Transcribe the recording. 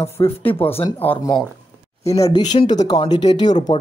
of 50% or more. In addition to the quantitative report